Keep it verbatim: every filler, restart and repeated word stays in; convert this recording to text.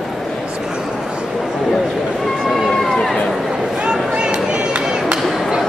Oh, that's right. It's I took out.